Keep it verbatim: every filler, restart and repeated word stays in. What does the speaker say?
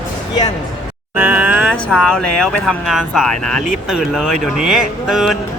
เที่ยง นะเช้าแล้วไปทำงานสายนะ รีบตื่นเลยเดี๋ยวนี้ ตื่น